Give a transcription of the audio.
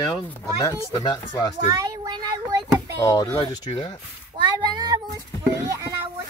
Down, the mats lasted. Why when I was a baby? Oh, did I just do that? Why when I was 3 and I was